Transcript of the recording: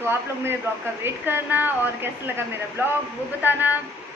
तो आप लोग मेरे ब्लॉग का वेट करना और कैसा लगा मेरा ब्लॉग वो बताना।